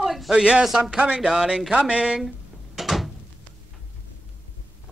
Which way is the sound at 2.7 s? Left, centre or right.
Centre.